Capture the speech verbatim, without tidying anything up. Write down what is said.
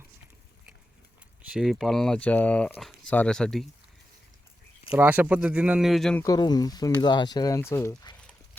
शेळी पालनाच्या चाऱ्यासाठी. तर अशा पद्धतीनं नियोजन करून तुम्ही दहा शेळ्यांचं.